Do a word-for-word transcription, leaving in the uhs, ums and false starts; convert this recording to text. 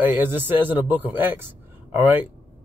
Hey, as it says in the book of Acts, all right,